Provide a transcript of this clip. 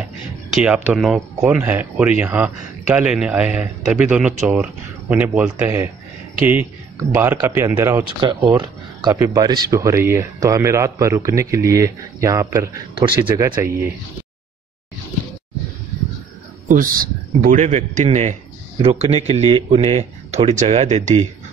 कि आप दोनों कौन हैं और यहाँ क्या लेने आए हैं। तभी दोनों चोर उन्हें बोलते हैं कि बाहर काफ़ी अंधेरा हो चुका है और काफ़ी बारिश भी हो रही है, तो हमें रात भर रुकने के लिए यहाँ पर थोड़ी सी जगह चाहिए। उस बूढ़े व्यक्ति ने रुकने के लिए उन्हें थोड़ी जगह दे दी।